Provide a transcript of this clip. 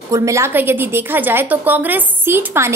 कुल मिलाकर यदि देखा जाए तो कांग्रेस सीट पाने।